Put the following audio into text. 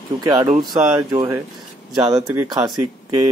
क्योंकि अड़ूसा जो है ज़्यादातर की खांसी के